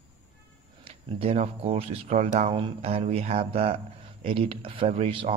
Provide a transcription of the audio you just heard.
Then of course scroll down and we have the edit favorites.